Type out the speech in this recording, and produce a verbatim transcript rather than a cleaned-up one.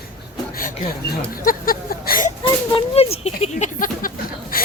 ಪನ್ಪುಜಿ.